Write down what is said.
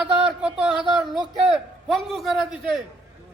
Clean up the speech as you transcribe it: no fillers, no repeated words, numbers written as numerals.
হাজার কত হাজার লোককে পঙ্গু করে দিছে।